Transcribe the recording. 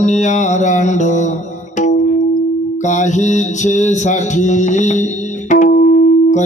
या रांड काही इच्छेसाठी.